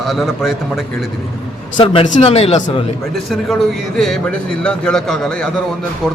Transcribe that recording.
ಅಲ್ಲೆಲ್ಲ ಪ್ರಯತ್ನ ಮಾಡೋಕ್ಕೆ ಹೇಳಿದ್ದೀವಿ. ಸರ್, ಮೆಡಿಸಿನಲ್ಲೇ ಇಲ್ಲ ಸರ್ ಅಲ್ಲಿ. ಮೆಡಿಸಿನ್ಗಳು ಇದೆ, ಮೆಡಿಸಿನ್ ಇಲ್ಲ ಅಂತ ಹೇಳೋಕ್ಕಾಗಲ್ಲ. ಯಾವ್ದಾದ್ರು ಒಂದೊಂದು ಕೊರತೆ.